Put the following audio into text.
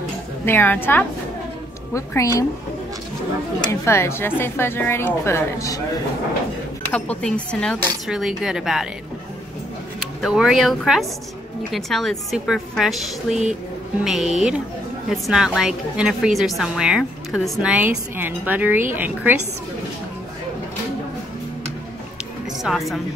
There on top, whipped cream and fudge. Did I say fudge already? Fudge. A couple things to note that's really good about it. The Oreo crust, you can tell it's super freshly made. It's not like in a freezer somewhere, because it's nice and buttery and crisp. It's awesome.